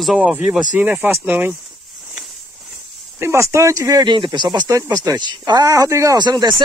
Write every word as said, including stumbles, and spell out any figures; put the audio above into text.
Ao vivo assim não é fácil não, hein? Tem bastante verde ainda, pessoal. Bastante, bastante. Ah, Rodrigão, você não desce?